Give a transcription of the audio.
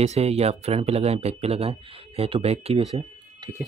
है या फ्रंट पे लगाएं बैक पे लगाएं, है तो बैक की वैसे, ठीक है।